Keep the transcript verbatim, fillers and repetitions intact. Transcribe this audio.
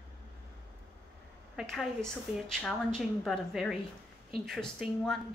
Okay, this will be a challenging but a very interesting one.